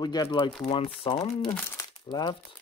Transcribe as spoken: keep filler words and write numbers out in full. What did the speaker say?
We get like one song left.